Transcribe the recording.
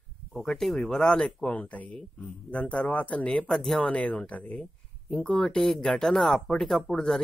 ఒకటి వివరాలు ఎక్కువ ఉంటాయి, దాని తర్వాత నేపథ్యం అనేది ఉంటుంది, ఇంకొకటి ఘటన అప్పటికప్పుడు.